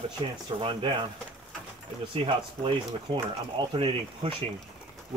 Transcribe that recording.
A chance to run down, and you'll see how it splays in the corner. I'm alternating pushing.